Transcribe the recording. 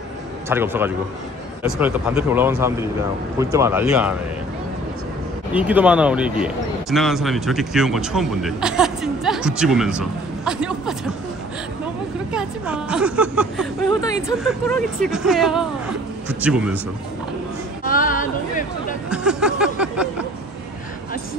자리가 없어가지고 에스컬레이터 반대편 올라오는 사람들이 그냥 볼 때마다 난리가 나네. 인기도 많아 우리 애기. 지나가는 사람이 저렇게 귀여운 건 처음 본대. 아, 진짜? 구찌 보면서. 아니 오빠 자꾸 너무 그렇게 하지 마. 왜 호동이 천덕꾸러기 취급해요? 구찌 보면서. 아, 너무 예쁘다고? 아.